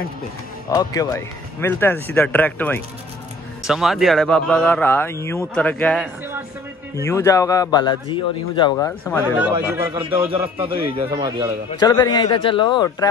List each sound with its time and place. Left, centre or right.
0.7 s a man's voice: centre
11.8 s a man's voice: centre